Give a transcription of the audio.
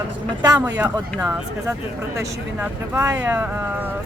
Мета моя одна — сказати про те, що війна триває.